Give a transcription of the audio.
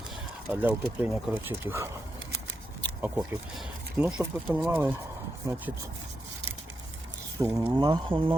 Для укріплення, короче, этих окопів. Ну, щоб ви розуміли, значить, сума у нас.